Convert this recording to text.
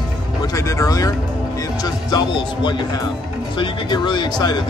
which I did earlier, it just doubles what you have. So you could get really excited.